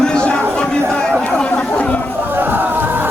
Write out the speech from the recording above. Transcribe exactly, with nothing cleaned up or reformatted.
Лише пам'ятають.